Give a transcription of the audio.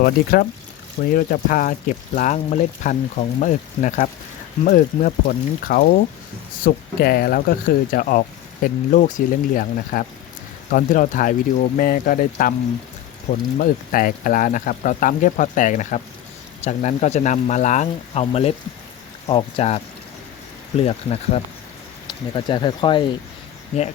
วัสดีครับ วันนี้เราจะพาเก็บล้างเมล็ดพันธุ์ของมะอึกนะครับมะอึกเมื่อผลเขาสุกแก่แล้วก็คือจะออกเป็นลูกสีเหลืองๆนะครับ ตอนที่เราถ่ายวิดีโอแม่ก็ได้ตำผลมะอึกแตกไปแล้วนะครับ เราตำแค่พอแตกนะครับ จากนั้นก็จะนำมาล้างเอาเมล็ด ออกจาก เปลือกนะครับ เนี่ยก็จะค่อยๆแงะ